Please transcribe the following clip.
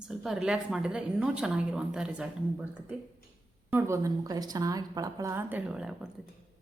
ಸ್ವಲ್ಪ ರಿಲ್ಯಾಕ್ಸ್ ಮಾಡಿದರೆ ಇನ್ನೂ ಚೆನ್ನಾಗಿರುವಂಥ ರಿಸಲ್ಟ್ ನಮಗೆ ಬರ್ತೈತಿ. ನೋಡ್ಬೋದು, ನನ್ನ ಮುಖ ಎಷ್ಟು ಚೆನ್ನಾಗಿ ಪಳ ಪಳ ಅಂತ ಹೇಳಿ ಹೊಳೆ ಬರ್ತೈತಿ.